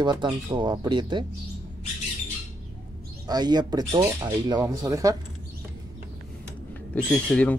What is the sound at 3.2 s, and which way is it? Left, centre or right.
Speech, centre.